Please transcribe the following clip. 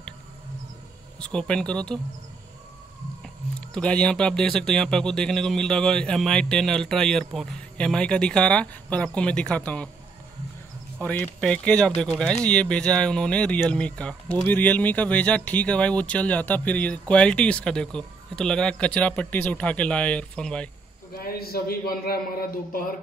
उसको ओपन करो तो गाइस यहाँ पे आप देख सकते हो, यहाँ पे आपको देखने को मिल रहा होगा MI 10 Ultra earphone, MI का दिखा रहा है पर आपको मैं दिखाता हूँ। और ये पैकेज आप देखो गाइस, ये भेजा है उन्होंने Realme का, वो भी Realme का भेजा, ठीक है भाई वो चल जाता। फिर ये क्वालिटी इसका देखो, ये तो लग रहा है कचरा पट्टी से उठा के लाया ईयरफोन भाई। तो गाइस अभी बन रहा है हमारा दोपहर।